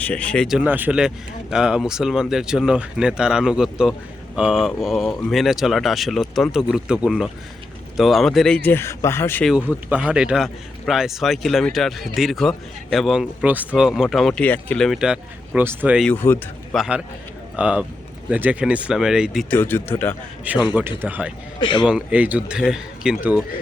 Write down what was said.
সেই জন্য আসলে মুসলমানদের জন্য নেতার আনুগত্য মেনে চলাটা আসলে অত্যন্ত গুরুত্বপূর্ণ। তো আমাদের এই যে পাহাড়, সেই উহুদ পাহাড়, এটা প্রায় 6 কিলোমিটার দীর্ঘ এবং প্রস্থ মোটামুটি 1 কিলোমিটার প্রস্থ এই উহুদ পাহাড়, যেখানে ইসলামের এই দ্বিতীয় যুদ্ধটা সংগঠিত হয়। এবং এই যুদ্ধে কিন্তু